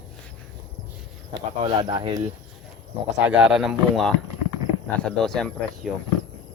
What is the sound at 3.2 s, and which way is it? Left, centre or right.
Speech, centre.